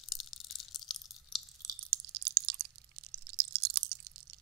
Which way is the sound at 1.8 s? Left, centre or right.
Right.